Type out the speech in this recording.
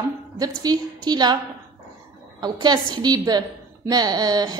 درت فيه كيلة او كاس حليب ماء.